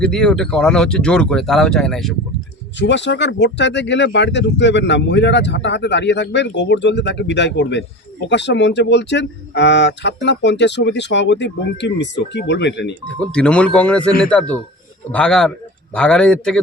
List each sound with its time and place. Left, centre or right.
0.0 s speech: centre
2.7 s speech: left
13.1 s speech: centre